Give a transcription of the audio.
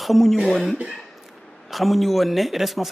Xamuñu woon ne.